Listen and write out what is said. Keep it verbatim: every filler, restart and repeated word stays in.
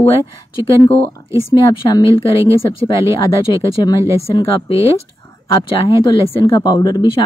हुआ है चिकन को। इसमें आप शामिल करेंगे सबसे पहले आधा चाय का चम्मच लहसुन का पेस्ट। आप चाहें तो लहसुन का पाउडर भी शामिल।